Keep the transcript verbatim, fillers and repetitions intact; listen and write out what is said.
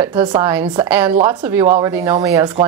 Designs, and lots of you already know me as Glenn.